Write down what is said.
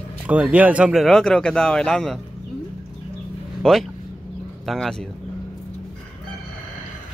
Con el viejo del sombrero creo que andaba bailando. ¿Hoy? Tan ácido.